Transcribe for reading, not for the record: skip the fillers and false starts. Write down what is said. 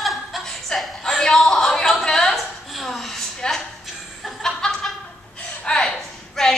So are we all good? Yeah. All right. Ready?